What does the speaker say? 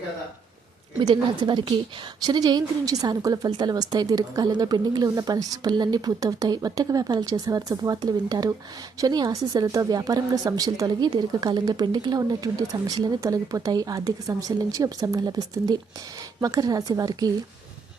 మిథున రాశి వారికి శని జయంతి నుంచి సానుకూల ఫలితాలు వస్తాయి. దీర్ఘకాలంగా పెండింగ్లో ఉన్న పనులన్నీ పూర్తవుతాయి. వర్తక వ్యాపారాలు చేసేవారు శుభవార్తలు వింటారు. శని ఆశీస్సులతో వ్యాపారంలో సమస్యలు తొలగి దీర్ఘకాలంగా పెండింగ్లో ఉన్నటువంటి సమస్యలన్నీ తొలగిపోతాయి. ఆర్థిక సమస్యల నుంచి ఉపశమనం లభిస్తుంది. మకర రాశి వారికి.